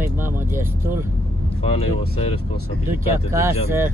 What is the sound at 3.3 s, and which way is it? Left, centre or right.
Speech, centre.